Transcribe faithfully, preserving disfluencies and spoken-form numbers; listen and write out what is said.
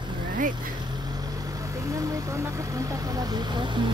Alright. Tingnan mo ito, nakapunta pala dito.